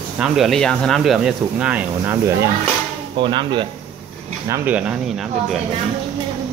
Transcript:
น้ำเดือดหรือยังถ้าน้ำเดือดมันจะสุกง่ายโอ้น้ำเดือดหรือยังโอ้น้ำเดือด น้ำเดือดนะนี่น้ำเดือดแบบนี้